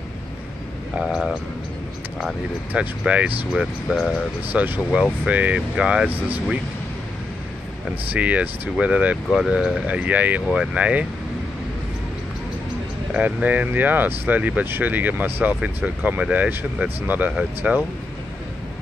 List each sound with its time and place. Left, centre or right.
1.0 s speech: centre
3.0 s speech: centre
4.5 s speech: right
8.1 s speech: centre
13.1 s speech: centre